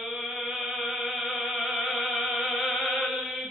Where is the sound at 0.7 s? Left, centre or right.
Centre.